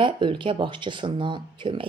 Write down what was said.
Ölkə başçısından kömək.